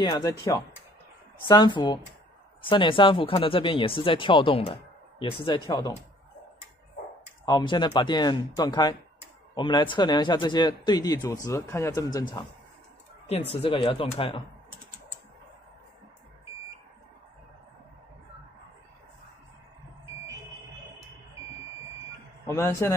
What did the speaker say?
电压在跳，3伏、3.3伏，看到这边也是在跳动的，也是在跳动。好，我们现在把电断开，我们来测量一下这些对地阻值，看一下正不正常。电池这个也要断开啊。我们先来。